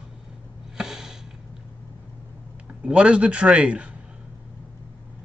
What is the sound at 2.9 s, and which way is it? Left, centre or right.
Speech, centre.